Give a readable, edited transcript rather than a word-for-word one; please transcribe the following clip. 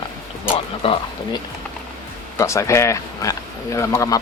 ตัวบอร์ดแล้วก็ตัวนี้ ก็สายแพรนะฮะแล้วเรามาก็มา